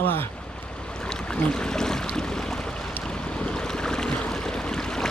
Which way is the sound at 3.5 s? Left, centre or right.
Centre.